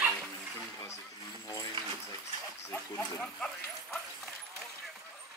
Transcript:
35,96 Sekunden.